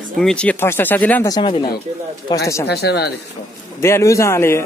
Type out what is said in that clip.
Bunga ichiga tosh tashladinglarmi, tashlamadinglarmi? Tosh tashlamadik. Deyarli o'zini haligi.